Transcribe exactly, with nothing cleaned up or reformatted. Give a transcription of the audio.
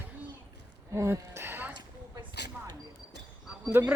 От. Добрий.